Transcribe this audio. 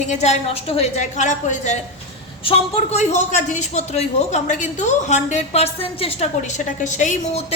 ভেঙে যায়, নষ্ট হয়ে যায়, খারাপ হয়ে যায়, সম্পর্কই হোক আর জিনিসপত্রই হোক, আমরা কিন্তু 100% চেষ্টা করি সেটাকে সেই মুহূর্তে।